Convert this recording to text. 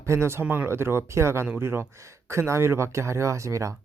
뵈는 소망을 얻으려고 피어가는 우리로 큰 압류를 받게 하려 하심이라.